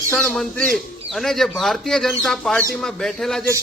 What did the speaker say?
શિક્ષણ મંત્રી અને જે ભારતીય જનતા પાર્ટીમાં બેઠેલા જે